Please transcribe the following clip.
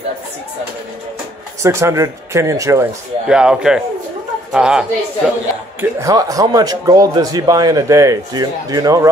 That's 600 in total. 600 Kenyan shillings. Yeah, okay. Aha. How much gold does he buy in a day? Do you know?